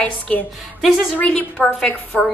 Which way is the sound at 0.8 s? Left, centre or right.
Centre.